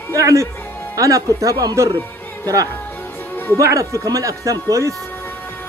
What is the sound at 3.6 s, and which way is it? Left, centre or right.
A man's voice, right.